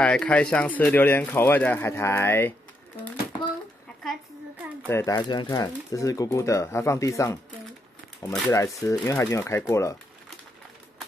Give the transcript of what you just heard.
来开箱吃榴莲口味的海苔。还开吃吃看。对，打开吃看看，这是姑姑的，它放地上，我们就来吃，因为它已经有开过了。